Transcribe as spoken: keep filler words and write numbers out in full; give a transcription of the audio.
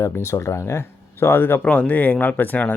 அப்படின்னு சொல்கிறாங்க. ஸோ அதுக்கப்புறம் வந்து எங்களால் பிரச்சனை வேணாம்.